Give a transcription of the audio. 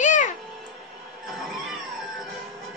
Yeah.